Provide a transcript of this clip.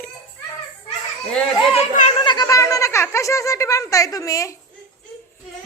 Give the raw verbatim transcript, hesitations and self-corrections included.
ए, भांडू नका, भांडू नका. कशासाठी भांडताय तुम्ही?